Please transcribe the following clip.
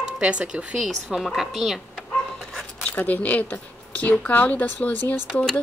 Peça que eu fiz foi uma capinha de caderneta que o caule das florzinhas todas